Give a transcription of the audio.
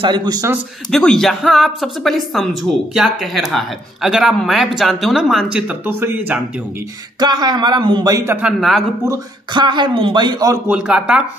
सारे क्वेश्चंस। देखो यहां आप सबसे पहले समझो क्या कह रहा है। अगर आप मैप जानते हो ना, मानचित्र, तो फिर ये जानते होंगे। का है हमारा मुंबई तथा नागपुर, खा है मुंबई और कोलकाता,